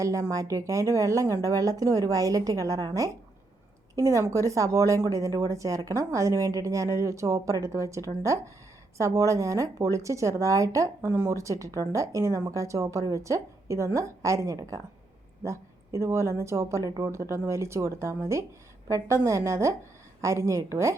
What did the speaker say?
എല്ലാം മാറ്റി വയ്ക്കാം. അതിന്റെ വെള്ളം കണ്ടോ, വെള്ളത്തിനും ഒരു വയലറ്റ് കളറാണേ. ഇനി നമുക്കൊരു സബോളയും കൂടി ഇതിന്റെ കൂടെ ചേർക്കണം. അതിന് വേണ്ടിയിട്ട് ഞാനൊരു ചോപ്പർ എടുത്ത് വെച്ചിട്ടുണ്ട്. സബോള ഞാൻ പൊളിച്ച് ചെറുതായിട്ട് ഒന്ന് മുറിച്ചിട്ടിട്ടുണ്ട്. ഇനി നമുക്ക് ആ ചോപ്പർ വെച്ച് ഇതൊന്ന് അരിഞ്ഞെടുക്കാം. ഇതാ ഇതുപോലൊന്ന് ചോപ്പറിലിട്ട് കൊടുത്തിട്ടൊന്ന് വലിച്ചു കൊടുത്താൽ മതി. പെട്ടെന്ന് തന്നെ അത് അരിഞ്ഞ് കിട്ടുവേ.